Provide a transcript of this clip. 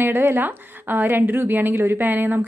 വില 2 രൂപയാണെങ്കിൽ ഒരു പേനയെ നമുക്ക്